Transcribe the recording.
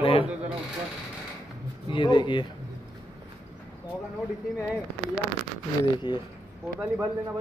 रहे हैं। ये देखिए, ये देखिए।